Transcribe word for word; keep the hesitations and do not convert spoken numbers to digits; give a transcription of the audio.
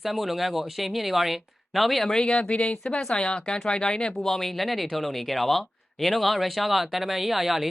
စက်မှုလုပ်ငန်းကိုအရှိန်မြင့်နေပါတယ်။နောက်ပြီး အမေရိကန်ဗြိတိန်စစ်ဘက်ဆိုင်ရာကန်ထရိုက်တာတွေနဲ့ပူးပေါင်းပြီးလက်နက်တွေထုတ်လုပ်နေကြတာပါ။အရင်တော့ကရုရှားကသံတမန်ရေးရာအရ